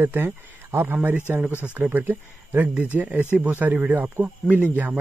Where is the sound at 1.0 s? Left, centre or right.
Right.